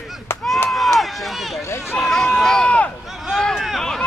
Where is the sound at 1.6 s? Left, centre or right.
Left.